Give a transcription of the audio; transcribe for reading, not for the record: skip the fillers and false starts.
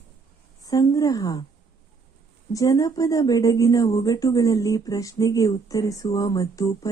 ಸಂಗ್ರಹ. ಜನಪದ ಬೆಡಗಿನ ಒಗಟುಗಳಲ್ಲಿ ಪ್ರಶ್ನೆಗೆ ಉತ್ತರಿಸುವ ಮತ್ತು.